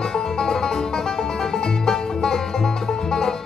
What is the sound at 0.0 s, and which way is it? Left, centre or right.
Music, centre.